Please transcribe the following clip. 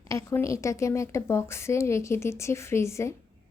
এখন এটাকে আমি একটা বক্সে রেখে দিচ্ছি ফ্রিজে।